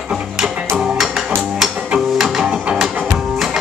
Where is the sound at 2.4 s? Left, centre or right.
Centre.